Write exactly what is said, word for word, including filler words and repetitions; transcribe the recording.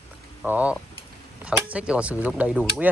Đó, thắng xích thì còn sử dụng đầy đủ nguyên.